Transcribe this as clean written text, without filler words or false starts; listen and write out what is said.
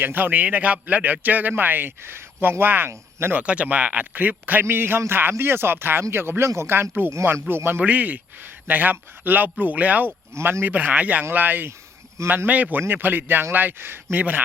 ยงเท่านี้นะครับ แล้วเดี๋ยวเจอกันใหม่ ว่างๆน้าหนวดก็จะมาอัดคลิป ใครมีคำถามที่จะสอบถามเกี่ยวกับเรื่องของการปลูกหม่อนปลูกมันเบอรี่นะครับ เราปลูกแล้วมันมีปัญหาอย่างไร มันไม่ให้ผลผลิตอย่างไร มีปัญหา